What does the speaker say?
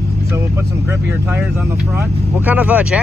So we'll put some grippier tires on the front. What kind of jack